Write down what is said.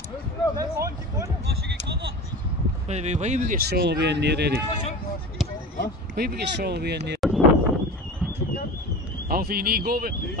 By the way, why we get Soloway in there, Eddie? Huh? Why we get Soloway in there? Alfie, you need to go.